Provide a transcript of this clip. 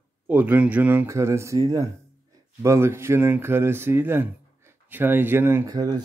Oduncunun karısıyla, balıkçının karısıyla, çaycının karısı.